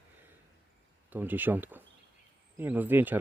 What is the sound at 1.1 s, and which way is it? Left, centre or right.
Speech, centre.